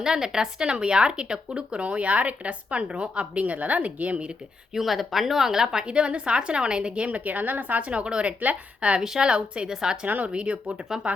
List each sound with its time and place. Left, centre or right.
0.0 s speech: centre
4.7 s speech: centre; by 9.0 s right
9.0 s speech: centre
10.1 s speech: right